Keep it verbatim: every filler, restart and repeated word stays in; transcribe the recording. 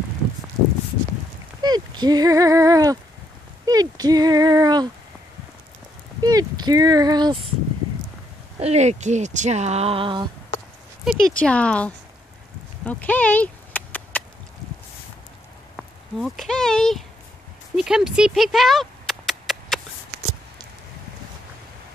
Good girl. Good girl. Good girls. Look at y'all. Look at y'all. Okay. Okay. You come see Pig Pal?